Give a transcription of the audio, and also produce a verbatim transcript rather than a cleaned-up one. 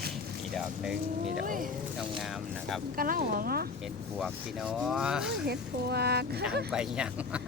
มีดอกหนึ่งมีดอกงามๆนะครับ กำลังออกเนาะ เห็ดปวกพี่น้อง เห็ดปวก ย่างไปย่างมา